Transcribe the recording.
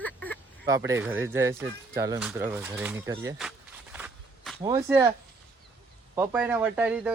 તો આપણે ઘરે જાય છે. ચાલો મિત્રો, હવે ઘરે નીકળીએ. હું છે પપ્પાને વટાડી દઉં.